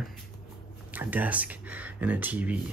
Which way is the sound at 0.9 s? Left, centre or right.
Centre.